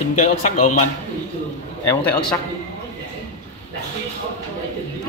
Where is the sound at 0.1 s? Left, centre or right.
Left.